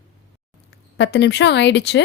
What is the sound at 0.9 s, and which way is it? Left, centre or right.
Speech, left.